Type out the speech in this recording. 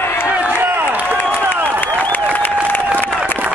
Good job! Good job!